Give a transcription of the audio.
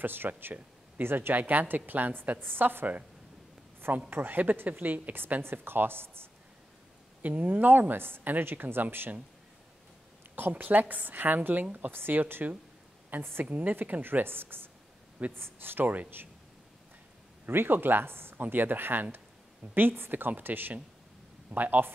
Infrastructure. These are gigantic plants that suffer from prohibitively expensive costs, enormous energy consumption, complex handling of CO2, and significant risks with storage. Ricoglass, on the other hand, beats the competition by offering